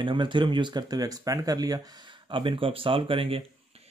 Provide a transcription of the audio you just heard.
Binomial theorem use करते हुए expand कर लिया। अब इनको आप सॉल्व करेंगे।